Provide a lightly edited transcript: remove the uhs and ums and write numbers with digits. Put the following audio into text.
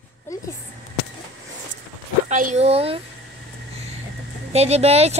Alis. Saka yung teddy bear.